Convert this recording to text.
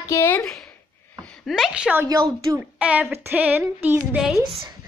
Make sure you're doing everything these days.